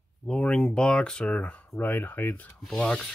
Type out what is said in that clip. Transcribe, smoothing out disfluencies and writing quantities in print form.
Lowering blocks or ride height blocks.